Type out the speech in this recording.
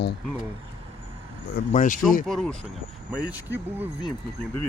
Ну, в Маячки. чому порушення? Маячки були ввімкнуті. Дивіться.